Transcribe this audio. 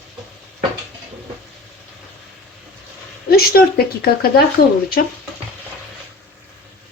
3-4 dakika kadar kavuracağım.